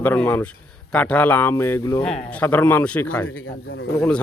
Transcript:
সাধারণ মানুষ কাঁঠাল, আম এগুলো সাধারণ মানুষই খায়, কোনো।